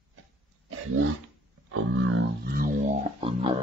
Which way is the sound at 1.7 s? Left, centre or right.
Right.